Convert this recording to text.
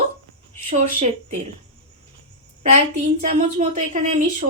সর্ষের তেল। প্রায় 3 চামচ মতো এখানে আমি।